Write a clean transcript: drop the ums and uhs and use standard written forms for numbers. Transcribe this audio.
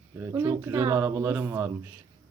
Evet, çok güzel Bununki de arabalarım varmış.